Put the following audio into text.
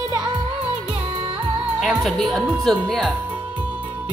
Em chuẩn bị ấn nút dừng đấy ạ.